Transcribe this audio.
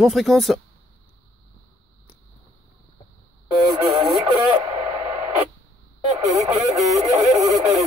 En fréquence. Nicolas de RZ vous appelle.